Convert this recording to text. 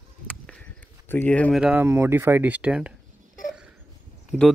तो ये है मेरा मॉडिफाइड स्टैंड। दो।